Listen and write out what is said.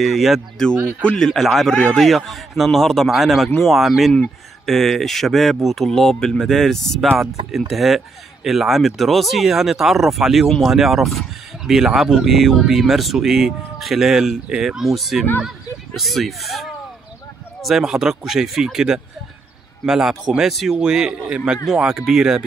يد وكل الألعاب الرياضية. إحنا النهاردة معانا مجموعة من الشباب وطلاب المدارس بعد انتهاء العام الدراسي، هنتعرف عليهم وهنعرف بيلعبوا إيه وبيمارسوا إيه خلال موسم الصيف. زي ما حضراتكم شايفين كده ملعب خماسي ومجموعة كبيرة.